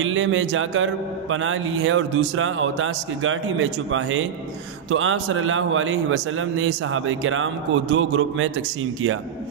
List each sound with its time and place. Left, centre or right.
0.0 s a man's voice: right